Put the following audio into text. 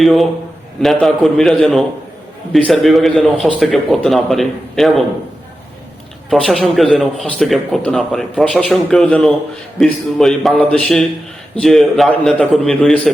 নেতা কর্মীরা যেন বিচার বিভাগে যেন হস্তক্ষেপ করতে না পারে এবং প্রশাসনকে যেন হস্তক্ষেপ করতে না পারে, প্রশাসনকেও যেন বাংলাদেশে যে নেতাকর্মী রয়েছে।